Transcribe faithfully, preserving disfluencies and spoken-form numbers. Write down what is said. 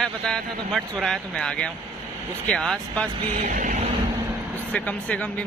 बताया था तो मठ चौराहा तो मैं आ गया हूँ, उसके आसपास भी उससे कम से कम भी।